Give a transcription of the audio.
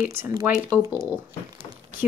And white opal.